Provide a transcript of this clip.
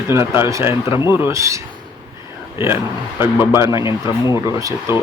Ito na tayo sa Intramuros. Ayan, pagbaba ng Intramuros, ito.